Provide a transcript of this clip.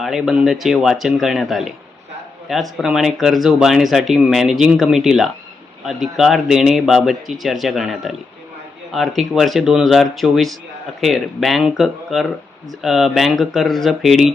ताळेबंदचे वाचन करण्यात आले. त्याचप्रमाणे कर्ज उभारणीसाठी मॅनेजिंग कमिटीला अधिकार देणेबाबतची चर्चा करण्यात आली. आर्थिक वर्ष 2024 अखेर बँक कर्जफेडी.